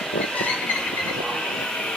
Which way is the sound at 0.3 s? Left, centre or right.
Left.